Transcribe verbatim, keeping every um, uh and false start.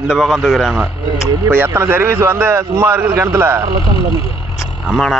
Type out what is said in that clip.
இந்த பக்கம் வந்துக்கிறாங்க. இப்போ எத்தனை சர்வீஸ் வந்து சும்மா இருக்குது கிணத்துல? ஆமாண்ணா.